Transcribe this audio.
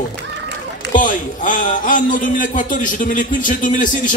Poi anno 2014, 2015 e 2016.